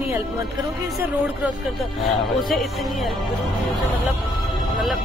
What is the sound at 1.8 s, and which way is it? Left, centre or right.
Speech, centre.